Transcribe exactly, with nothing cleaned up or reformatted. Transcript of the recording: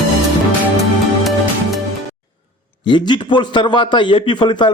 Exit polls తర్వాత AP ఫలితాలు.